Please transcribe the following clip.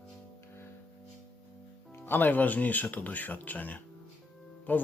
A najważniejsze to doświadczenie.